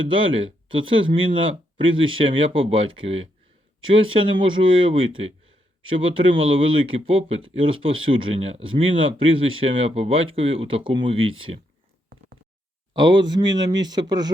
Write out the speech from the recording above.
Далі, то це зміна прізвища, ім'я по батькові. Чогось я не можу уявити, щоб отримало великий попит і розповсюдження зміна прізвища, ім'я по батькові у такому віці. А от зміна місця проживання.